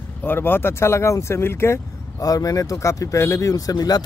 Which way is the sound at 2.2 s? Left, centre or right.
Left.